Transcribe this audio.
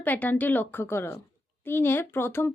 প্যাটার্নটি লক্ষ্য করো। তিনের প্রথম।